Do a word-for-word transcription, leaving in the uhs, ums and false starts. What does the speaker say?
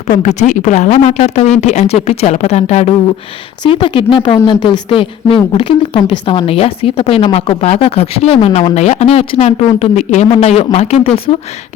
పంపించి ఇప్పుడు అలా మాట్లాడతావేంటి అని చెప్పి చలపతి అంటాడు. సీత కిడ్నాప్ అవుందని తెలిస్తే మేము గుడికెందుకు పంపిస్తామన్నయ్యా, సీత పైన మాకు బాగా కక్షలు ఏమన్నా ఉన్నాయా అని అర్చన అంటూ ఉంటుంది. ఏమున్నాయో మాకేం తెలుసు.